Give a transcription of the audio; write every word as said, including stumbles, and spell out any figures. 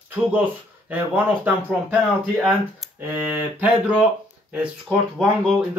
Two goals, uh, one of them from penalty, and uh, Pedro uh, scored one goal in the